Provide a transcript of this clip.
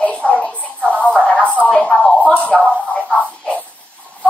比賽嘅尾聲，就等我為大家梳理下我方面有關場合嘅分歧。